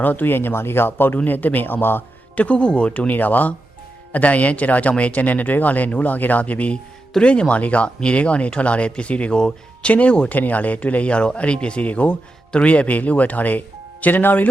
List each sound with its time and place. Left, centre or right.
0.0 s speech: left
2.3 s speech: left
3.1 s speech: left